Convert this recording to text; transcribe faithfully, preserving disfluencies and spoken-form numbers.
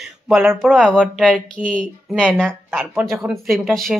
বলার পরও অ্যাওয়ার্ডটা আর কি নেয় না। তারপর যখন ফিল্মটা শেষ।